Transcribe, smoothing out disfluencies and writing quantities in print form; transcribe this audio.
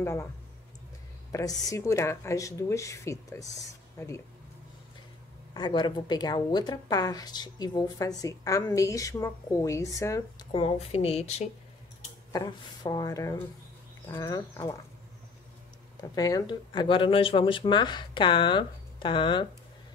Olha lá. Pra segurar as duas fitas ali. Agora, eu vou pegar a outra parte e vou fazer a mesma coisa com o alfinete pra fora, tá? Olha lá. Tá vendo? Agora, nós vamos marcar, tá?